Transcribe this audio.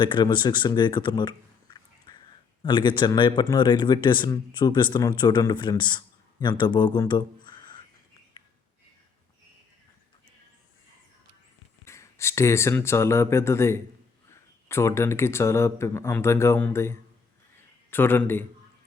క్రమశిక్షణగా ఎక్కుతున్నారు. అలాగే చెన్నైపట్నం రైల్వే స్టేషన్ చూపిస్తున్నాను చూడండి ఫ్రెండ్స్, ఎంత బాగుందో. స్టేషన్ చాలా పెద్దది, చూడడానికి చాలా అందంగా ఉంది. చూడండి.